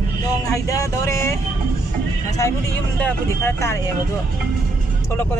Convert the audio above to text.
ꯅꯣꯡ ꯍꯩꯊꯗꯧꯔꯦ. ꯉꯁꯥꯏꯕꯨꯗꯤ ꯌꯨꯝꯗꯕꯨꯗꯤ ꯈꯔ ꯇꯥꯔꯛꯑꯦꯕ, ꯑꯗꯣ ꯊꯣꯛꯂꯛꯄꯗ.